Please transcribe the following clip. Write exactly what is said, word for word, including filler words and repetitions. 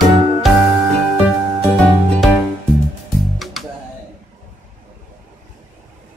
Goodbye.